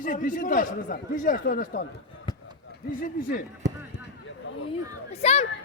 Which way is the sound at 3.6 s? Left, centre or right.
Right.